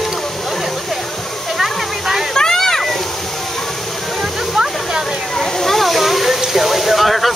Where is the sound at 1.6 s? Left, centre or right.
Centre.